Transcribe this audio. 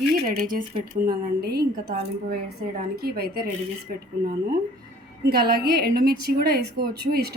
Ready చేసి పెట్టుకున్నానండి. ఇంకా తాలింపు వేసేయడానికి ఇవైతే రెడీ చేసి పెట్టుకున్నాను. ఇంకా అలాగే ఎండుమిర్చి కూడా వేసుకోవచ్చు, ఇష్టం.